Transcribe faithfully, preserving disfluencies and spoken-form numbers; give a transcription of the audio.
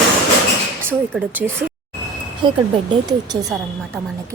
So ఇక్కడ వచ్చేసి so ఇక్కడ బెడ్ అయితే ఇచ్చేసారనమాట మనకి.